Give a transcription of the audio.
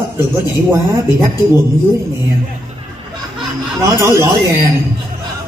Đừng có nhảy quá, bị rách cái quần ở dưới này nè. Nói rõ ràng.